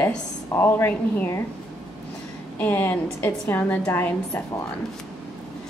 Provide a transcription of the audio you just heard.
This all right in here, and it's found in the diencephalon.